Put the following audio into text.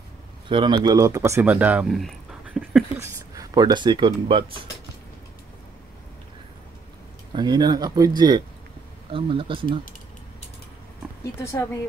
Pero nagluluto pa si Madam for the second batch. Ang hina ng apoy, J. Ah, malakas na. Dito sa may